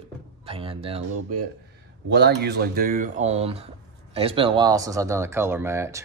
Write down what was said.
Pan down a little bit. What I usually do on, it's been a while since I've done a color match.